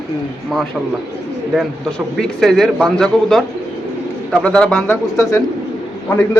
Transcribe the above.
মাশাল্লাহ। দেন দর্শক, বিগ সাইজের বাঞ্জা কবুতর। তারপরে যারা বাঞ্জা খুঁজতেছেন অনেকদিন।